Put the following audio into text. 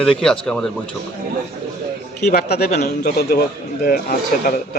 রেখে আজকে আমাদের বৈঠক। কি বার্তা দেবেন যত যুবকদের আছে তাদের?